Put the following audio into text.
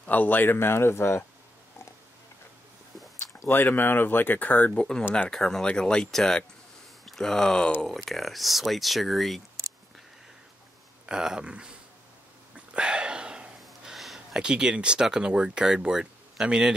A light amount of like a cardboard, well, not a caramel, like a light, like a slight sugary, I keep getting stuck on the word cardboard. I mean, it